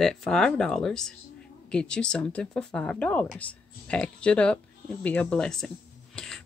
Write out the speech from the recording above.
That $5, get you something for $5. Package it up and be a blessing.